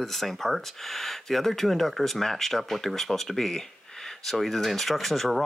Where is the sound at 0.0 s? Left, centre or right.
Centre.